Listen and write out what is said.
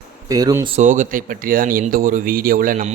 பெரும் சோகத்தை பற்றி தான் இந்த ஒரு வீடியோவில் நம்ம.